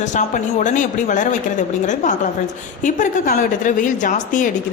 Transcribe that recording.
Stop பண்ணி உடனே எப்படி வளர வைக்கிறது அப்படிங்கிறது பார்க்கலாம் ஃப்ரெண்ட்ஸ். இப்போ இருக்க காலகட்டத்தில் வெயில் ஜாஸ்தியாக அடிக்குது.